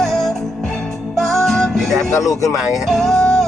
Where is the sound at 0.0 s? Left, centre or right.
Centre.